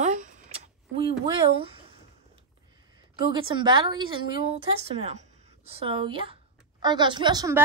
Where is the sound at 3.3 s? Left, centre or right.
Centre.